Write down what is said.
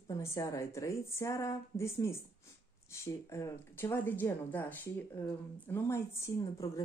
Până seara ai trăit, seara dismissed. Și ceva de genul, da, și nu mai țin.